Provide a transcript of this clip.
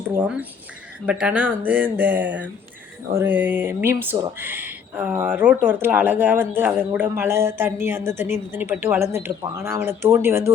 விட்ருவோம். பட் ஆனால் வந்து இந்த ஒரு மீம்ஸ் வரும். ரோட்டோரத்தில் அழகாக வந்து அவன் கூட மழை தண்ணி அந்த தண்ணி இந்த தண்ணி பட்டு வளர்ந்துட்ருப்பான். ஆனால் அவனை தோண்டி வந்து.